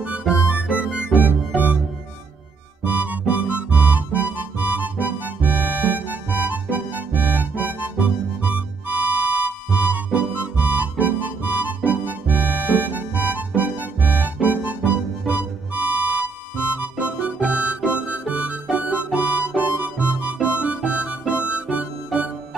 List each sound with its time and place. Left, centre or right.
0.5 s music: right
2.8 s music: right
16.9 s music: right
19.1 s harmonica: right
20.6 s music: right